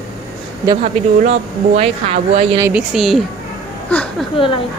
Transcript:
เดี๋ยวพาไปดูรอบบ๊วยขาบ๊วยอยู่ในบิ๊กซี คืออะไร